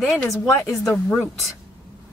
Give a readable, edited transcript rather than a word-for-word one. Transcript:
Then is what is the root?